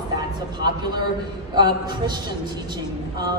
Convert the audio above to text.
That's a popular Christian teaching.